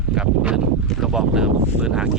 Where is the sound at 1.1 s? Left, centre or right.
Centre.